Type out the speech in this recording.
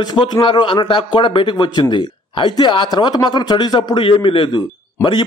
కలిసిపోతున్నారు అన్న టాక్ కూడా బయటకు వచ్చింది. అయితే ఆ తర్వాత మాత్రం చడిచప్పుడు ఏమీ లేదు. మరి.